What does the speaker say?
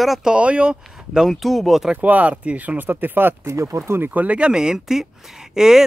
Ratoio, da un tubo 3/4 sono stati fatti gli opportuni collegamenti e